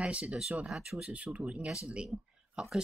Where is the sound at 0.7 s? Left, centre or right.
Centre.